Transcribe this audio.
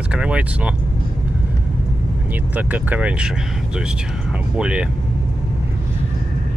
Открывается, но не так, как раньше. То есть более.